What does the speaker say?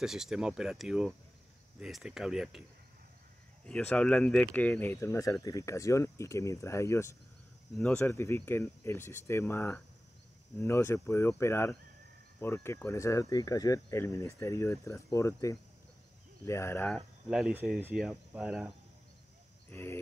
Este sistema operativo de este cable aquí. Ellos hablan de que necesitan una certificación y que mientras ellos no certifiquen el sistema no se puede operar, porque con esa certificación el Ministerio de Transporte le dará la licencia para